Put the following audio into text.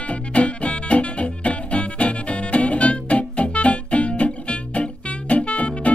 (no speech)